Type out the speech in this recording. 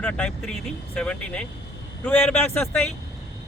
Type 3 ఇది 17. 2 air bags వస్తాయి.